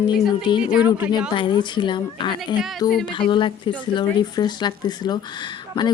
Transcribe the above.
Routine, ওই রুটিনের বাইরে ছিলাম। আর এত ভালো লাগতেছিল, রিফ্রেশ লাগতেছিল, মানে।